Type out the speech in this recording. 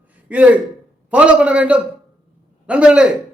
இதை ஃபாலோ பண்ண வேண்டும் நண்பர்களே.